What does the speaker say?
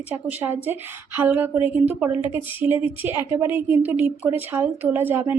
চাকুর সাহায্যে হালকা করে কিন্তু পটলটাকে ছিলে দিচ্ছি, একেবারেই কিন্তু ডিপ করে ছাল তোলা যাবে না।